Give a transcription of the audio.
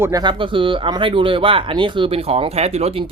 ดนะครับ ก็คือเอามาให้ดูเลยว่าอันนี้คือเป็นของแท้ติดรถจ